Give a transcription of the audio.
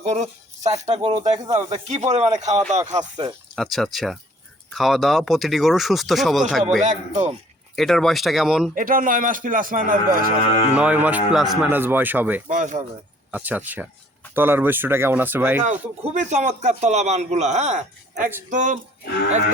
গরু, চারটা গরু দেখে যাবে কি পরিমাণে খাওয়া দাওয়া খাচ্ছে। আচ্ছা আচ্ছা, খাওয়া দাওয়া প্রতিটি গরু সুস্থ সবল থাকবে। একদম। এটার বয়সটা কেমন? এটাও 9 মাস প্লাস মাইনাস বয়স হবে। 9 মাস প্লাস মাইনাস বয়স হবে। বয়স হবে। আচ্ছা আচ্ছা, তলার বৈশিষ্ট্যটা কেমন আছে ভাই? দেখাও, তো খুবই চমৎকার তলা বানগুলা, হ্যাঁ, একদম একদম।